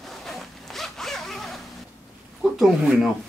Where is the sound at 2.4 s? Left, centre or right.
Centre.